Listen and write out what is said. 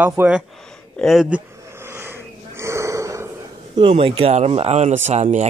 Software, and oh my god, I'm an insomniac.